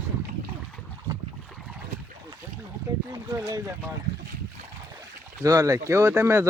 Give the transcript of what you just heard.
જો એટલે કેવો તમે.